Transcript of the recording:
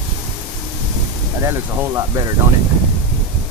Now that looks a whole lot better, don't it?